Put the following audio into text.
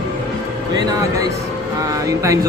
So yun na nga guys, yung time zone.